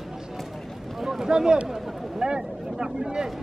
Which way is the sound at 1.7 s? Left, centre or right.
Centre.